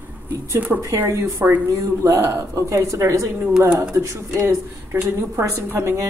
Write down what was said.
To prepare you for a new love, okay? So there is a new love. The truth is, there's a new person coming in.